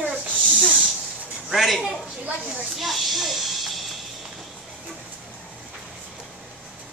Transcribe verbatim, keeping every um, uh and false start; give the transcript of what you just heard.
Ready. You like her? Yeah, good.